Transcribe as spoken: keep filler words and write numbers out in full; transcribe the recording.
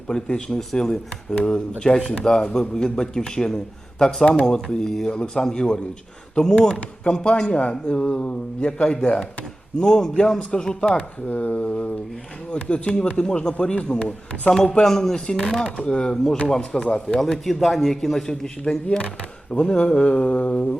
Політичної сили е, в честі, да, в- від «Батьківщини». Так само от і Олександр Георгійович. Тому кампанія, е, яка йде, ну, я вам скажу так, е, оцінювати можна по-різному. Самовпевненості нема, е, можу вам сказати, але ті дані, які на сьогоднішній день є, вони е,